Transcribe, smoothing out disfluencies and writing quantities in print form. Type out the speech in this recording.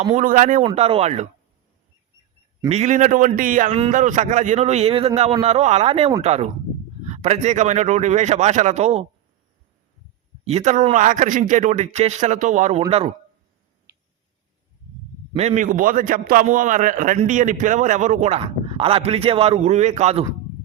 మామూలుగానే ఉంటారు వాళ్ళు. మిగిలినటువంటి అందరూ సకల జనులు ఏ విధంగా ఉన్నారో అలానే ఉంటారు. ప్రత్యేకమైనటువంటి వేషభాషలతో, ఇతరులను ఆకర్షించేటువంటి చేష్టలతో వారు ఉండరు. మేము మీకు బోధ చెప్తాము రండి అని పిలవరు ఎవరు కూడా. అలా పిలిచేవారు గురువే కాదు.